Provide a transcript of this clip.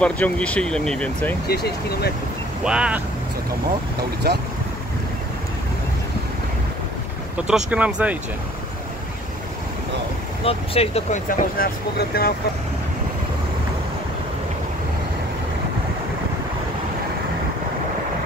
Ciągnie się ile mniej więcej? 10 km. Ła! Co to ma? Ta ulica? To troszkę nam zejdzie. No przejść do końca można, z powrotem mam.